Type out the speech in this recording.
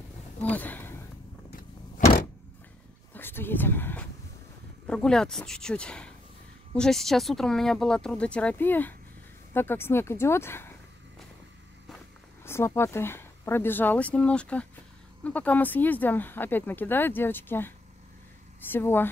Вот. Так что едем прогуляться чуть-чуть. Уже сейчас утром у меня была трудотерапия, так как снег идет. С лопатой пробежалась немножко. Ну, пока мы съездим, опять накидают девочки всего.